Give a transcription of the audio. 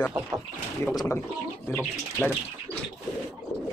ये कबूतर।